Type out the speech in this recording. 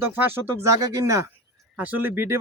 5 শতক জায়গা কিনা আসলে ভিটে।